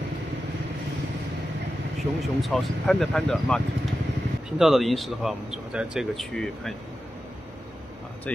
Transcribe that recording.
熊熊超市，Panda Panda Mart。听到的零食的话，我们主要在这个区域看一看。啊，这。